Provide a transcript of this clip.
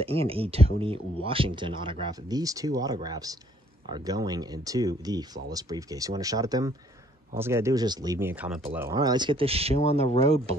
And a Tony Washington autograph. These two autographs are going into the Flawless Briefcase. You want a shot at them? All you gotta do is just leave me a comment below. All right, let's get this show on the road.